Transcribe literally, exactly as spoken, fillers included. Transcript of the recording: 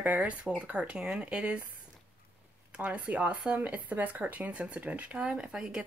Bears, well, the cartoon. It is honestly awesome. It's the best cartoon since Adventure Time. If I could get